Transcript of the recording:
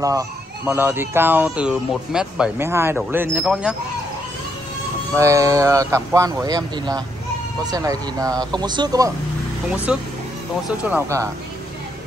ML thì cao từ 1m72 đổ lên nha các bác nhé. Về cảm quan của em thì là con xe này thì là không có xước các bạn, không có xước chỗ nào cả.